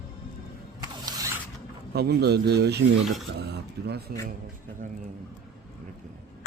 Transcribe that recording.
화분도 이제 열심히 이렇게 딱 들어왔어요, 사장님. 이렇게.